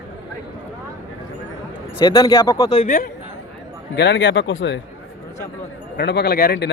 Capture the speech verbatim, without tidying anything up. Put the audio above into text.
సేద్యానికి ఏ పక్క వస్తుంది ఇది? గెలానికి ఏ పక్క వస్తుంది? రెండు పక్కల గ్యారంటీ.